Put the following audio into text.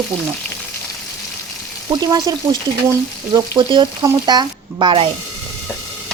পূর্ণ। পুঁটি মাছের পুষ্টিগুণ রোগ প্রতিরোধ ক্ষমতা বাড়ায়।